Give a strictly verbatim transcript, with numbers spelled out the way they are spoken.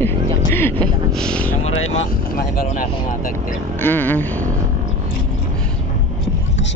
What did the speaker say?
Samurai mo, mahibaro na akong matag. Mm.